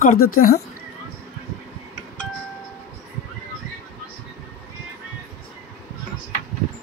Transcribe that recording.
कर देते हैं।